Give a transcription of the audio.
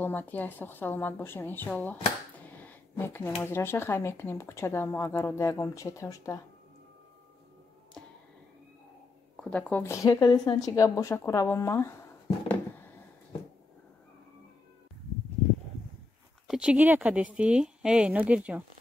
Саломатӣ, соғ саломат бошем, иншоаллоҳ. Мекунем ҳозираша, хай мекунем кӯчада мо агарода ягон четашда. Кӯдако гиря кардесан, чӣ гап боша ку равом ма. Ту чӣ гиря кардести? Эй, Нодирҷон.